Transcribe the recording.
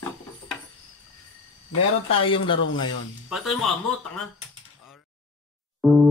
Meron tayong laro ngayon. Patay mo, tanga.